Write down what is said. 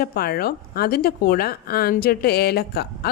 പഴവും അതിന്റെ കൂടെ 5-8 ഏലക്ക.